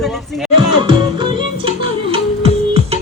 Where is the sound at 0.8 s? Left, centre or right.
Centre.